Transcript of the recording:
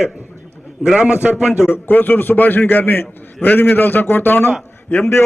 గ్రామ సర్పంచ్ కోసూరు సుభాషిణి గారిని వేదిక మీద రావాల్సిన కోరుతా ఉన్నాం. ఎండిఓ.